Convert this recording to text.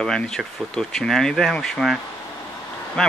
Venni, csak fotót csinálni, de most már nem.